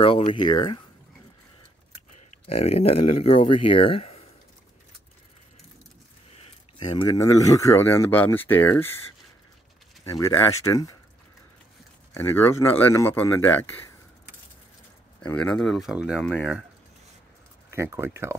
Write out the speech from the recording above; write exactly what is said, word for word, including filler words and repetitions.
Girl over here. And we got another little girl over here. And we got another little girl down the bottom of the stairs. And we got Ashton. And the girls are not letting them up on the deck. And we got another little fellow down there. Can't quite tell.